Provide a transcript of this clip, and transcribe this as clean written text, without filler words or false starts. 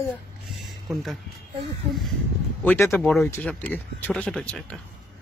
কোনটা? ওইটাতে বড় হয়েছে সব থেকে, ছোট ছোট হয়েছে একটা।